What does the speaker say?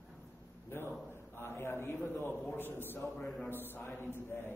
No. And even though abortion is celebrated in our society today,